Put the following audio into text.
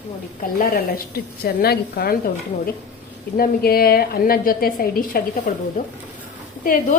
ನೋಡಿ, ಕಲ್ಲರೆಲ್ಲ ಎಷ್ಟು ಚೆನ್ನಾಗಿ ಕಾಣ್ತಾ ಉಂಟು ನೋಡಿ. ಇದು ನಮಗೆ ಅನ್ನದ ಜೊತೆ ಸೈಡ್ ಡಿಶ್ ಆಗಿ ತಗೊಳ್ಬೋದು. ಮತ್ತು.